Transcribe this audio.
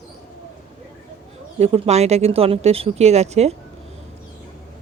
দেখুন পানিটা কিন্তু অনেকটা শুকিয়ে গেছে।